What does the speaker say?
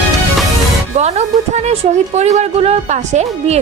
গণঅভ্যুত্থানে শহীদ পরিবারগুলোর পাশে।